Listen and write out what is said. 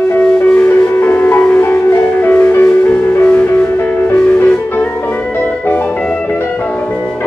(no speech)